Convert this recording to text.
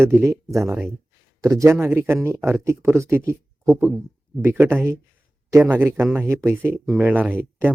दिले जाणार आहे. तर ज्या नागरिकांनी आर्थिक परिस्थिती खूप बिकट आहे त्या नागरिकांना हे पैसे मिळणार आहे. त्या.